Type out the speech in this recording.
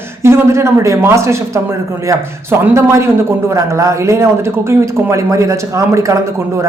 இது வந்துட்டு நம்மளுடைய மாஸ்டர் ஷெஃப் தமிழ் இருக்கும் இல்லையா, ஸோ அந்த மாதிரி வந்து கொண்டு வராங்களா, இல்லைன்னா வந்துட்டு குக்கிங் வித் கோமாளி மாதிரி ஏதாச்சும் காமெடி கலந்து கொண்டு வராங்களா?